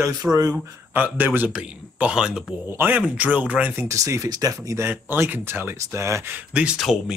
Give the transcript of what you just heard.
Through, there was a beam behind the wall. I haven't drilled or anything to see if it's definitely there. I can tell it's there. This told me.